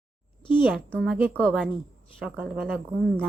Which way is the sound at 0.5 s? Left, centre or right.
Centre.